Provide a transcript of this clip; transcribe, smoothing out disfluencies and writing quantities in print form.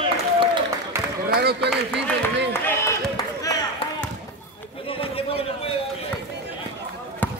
Qué raro tú en el 15, Luis.